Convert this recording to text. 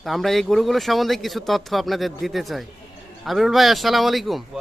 তা আমরা এই গরুগুলো সম্বন্ধে কিছু তথ্য আপনাদের দিতে চাই। আমিরুল ভাই, আসসালামু আলাইকুম।